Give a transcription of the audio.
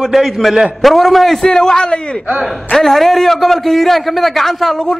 Dhayd ma leh. Warwar ma haysiine, waxaa la yidhi Ceel Hareeriyo gobolka Hiiraan ka mida gacantaa lagu.